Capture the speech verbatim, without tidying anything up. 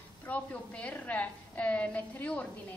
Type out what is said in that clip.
Proprio per eh, mettere ordine.